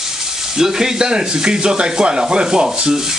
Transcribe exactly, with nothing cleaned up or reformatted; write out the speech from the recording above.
有可以，当然是可以做太快了，后来不好吃。